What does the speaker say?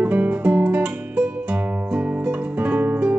(no speech)